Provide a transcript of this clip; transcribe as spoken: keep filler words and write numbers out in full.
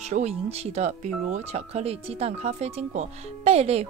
食物引起的，比如巧克力、鸡蛋、咖啡、坚果、贝类。